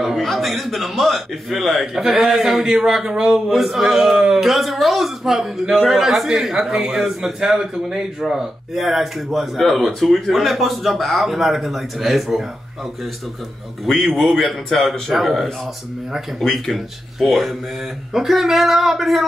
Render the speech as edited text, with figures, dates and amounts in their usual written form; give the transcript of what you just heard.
I think it's been a month. It feel like I think the last time we did rock and roll was Guns N' Roses probably. No, Paradise City. I think it was Metallica when they dropped. Yeah, it actually was. That was what, 2 weeks ago? When they supposed to drop an album? It might have been like 2 weeks ago. Okay, it's still coming. Okay. We will be at the Metallica show, guys. That would be awesome, man. I can't wait. We can, boy. Yeah, man. Okay, man. I've been hearing